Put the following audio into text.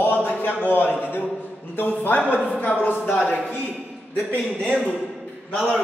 Roda aqui agora, entendeu? Então vai modificar a velocidade aqui, dependendo da largura.